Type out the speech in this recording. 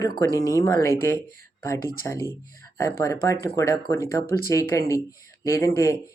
కొన్ని నియమాలను అయితే పాటించాలి. ఆ పొరపాటును కూడా కొన్ని తప్పులు చేయకండి, లేదంటే.